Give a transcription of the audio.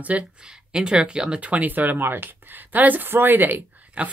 In Turkey on the 23rd of March. That is a Friday. Now,